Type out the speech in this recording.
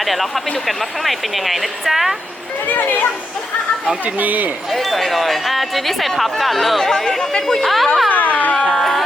เดี๋ยวเราเข้าไปดูกันว่าข้างในเป็นยังไงนะจ๊ะ น้องจินนี่ ใส่หน่อย จินนี่ใส่พับก่อนเลย เป็นผู้หญิงแล้วค่ะ